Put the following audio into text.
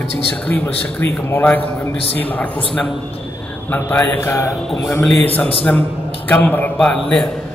Jing syakri ba syakri ke mulai kum MDC la arpus nam nang ta ya ka kum MLA san snam ki kam ba le.